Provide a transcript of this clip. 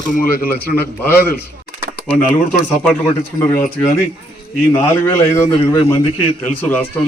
మూలకలు వచ్చిన నాకు బాగా తెలుసు. వాళ్ళు నలుగురితో సపాట్లు కొట్టించుకున్నారు కావచ్చు, కానీ ఈ 4520 మందికి తెలుసు రాష్ట్రంలో.